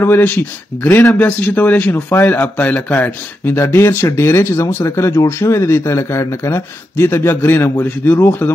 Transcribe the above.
ویلی شي. Granum بیا څه شي ته ویلی شي؟ نو pile of thylakoid، یعنی دا ډیر چې ډیری چې زموږ سره کله جوړ شوی دی د thylakoid نه کنه، دې ته بیا granum ویلی شي. دې روغ ته.